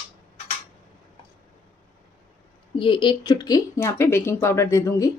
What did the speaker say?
ये एक चुटकी यहाँ पे बेकिंग पाउडर दे दूंगी।